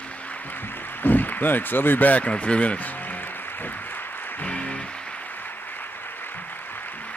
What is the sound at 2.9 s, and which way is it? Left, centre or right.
Music, left.